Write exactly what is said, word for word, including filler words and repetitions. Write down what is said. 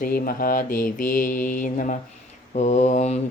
ശ്രീ മഹാദേവ്യൈ നമ. ഓം.